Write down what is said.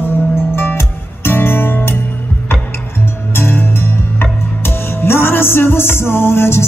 Not a simple song that you